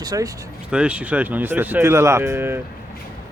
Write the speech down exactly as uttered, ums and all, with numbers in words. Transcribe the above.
Sześć? czterdzieści sześć, no niestety, tyle lat.